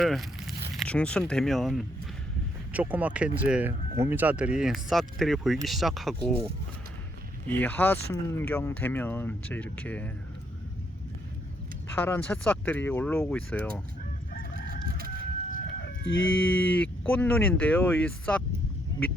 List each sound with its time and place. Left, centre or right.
0.0 s speech: centre
7.4 s speech: centre
11.9 s speech: centre
14.5 s chicken: right
15.4 s chicken: left
16.0 s speech: left
16.6 s speech: centre